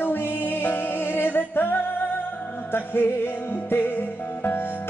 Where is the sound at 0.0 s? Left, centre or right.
Left.